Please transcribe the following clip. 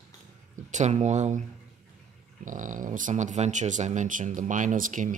Turmoil, some adventures I mentioned. The miners came